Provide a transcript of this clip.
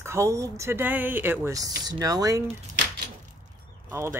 Cold today. It was snowing all day.